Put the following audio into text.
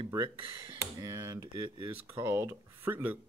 Brick, and it is called Fruit Loop.